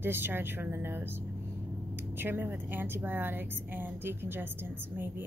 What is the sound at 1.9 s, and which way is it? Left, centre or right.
A woman's voice, right.